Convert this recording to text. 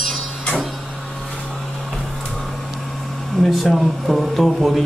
で、シャンプーとボディ。